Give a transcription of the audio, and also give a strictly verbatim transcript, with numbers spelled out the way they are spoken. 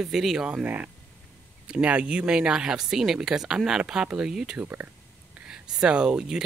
A video on that. Now, you may not have seen it because I'm not a popular YouTuber. So you'd